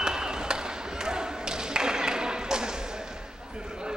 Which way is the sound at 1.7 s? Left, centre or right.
Centre.